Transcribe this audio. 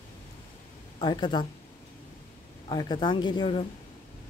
Arkadan geliyorum.